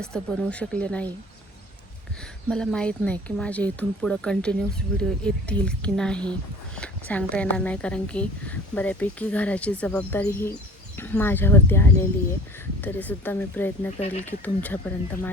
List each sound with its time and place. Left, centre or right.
0.0 s a woman's voice: centre
2.5 s a woman's voice: centre
14.0 s speech: left
14.3 s a woman's voice: centre